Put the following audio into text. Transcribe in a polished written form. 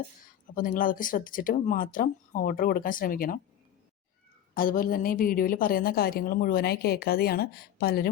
അപ്പോൾ നിങ്ങളതൊക്കെ ശ്രദ്ധിച്ചിട്ട് മാത്രം ഓർഡർ കൊടുക്കാൻ ശ്രമിക്കണം. അതുപോലെ തന്നെ ഈ വീഡിയോയിൽ പറയുന്ന കാര്യങ്ങൾ മുഴുവനായി കേൾക്കാതെയാണ് പലരും.